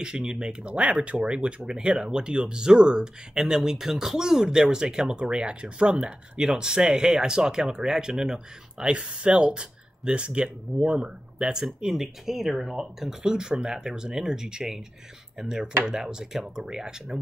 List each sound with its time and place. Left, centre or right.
0.0 s speech: centre